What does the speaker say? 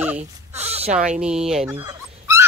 Shiny and